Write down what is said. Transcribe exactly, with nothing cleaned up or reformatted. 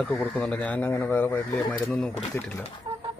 ഒക്കെ കൊടുക്കുന്നുണ്ട്. ഞാനങ്ങനെ വേറെ വലിയ മരുന്നൊന്നും കൊടുത്തിട്ടില്ല.